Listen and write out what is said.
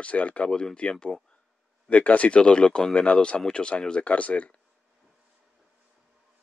Al cabo de un tiempo de casi todos los condenados a muchos años de cárcel.